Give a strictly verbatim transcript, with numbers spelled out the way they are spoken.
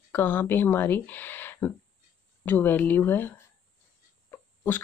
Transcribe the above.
कहाँ पे हमारी जो वैल्यू है। उस।